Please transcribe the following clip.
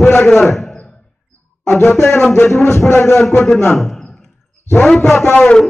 Speed ಆಗಿದ್ದಾರೆ, ಆ ಜೊತೆಗೆ ನಮ್ಮ ಜಡ್ಜ್ಗಳು ಸ್ಪೀಡ್ ಆಗಿದ್ದಾರೆ ಅನ್ಕೊತೀನಿ ನಾನು. ಸ್ವಲ್ಪ ತಾವು.